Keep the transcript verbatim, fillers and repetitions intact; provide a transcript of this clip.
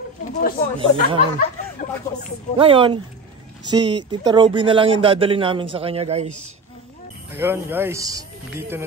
Ayan. Ngayon, si Tita Roby na lang yung dadalhin namin sa kanya, guys. Ayun, guys. Dito na.